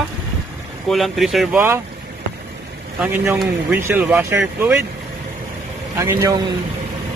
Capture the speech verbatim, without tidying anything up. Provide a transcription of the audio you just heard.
Coolant reservoir, ang inyong windshield washer fluid, ang inyong